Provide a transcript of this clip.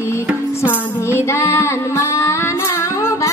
संविधान।